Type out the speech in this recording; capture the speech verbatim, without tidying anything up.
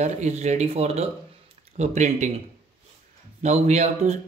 Is ready for the uh, printing. Now we have to